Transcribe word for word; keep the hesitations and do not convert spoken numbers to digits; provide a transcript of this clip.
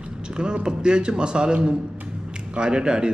Chicken പ്രത്യേകിച്ച് മസാല ഒന്നും കാര്യമായിട്ട് ആഡ്.